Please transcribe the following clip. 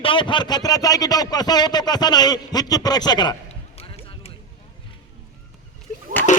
डाव फार खतऱ्याचा आहे की डाव कसा होतो कसा नाही इतकी परीक्षा करा.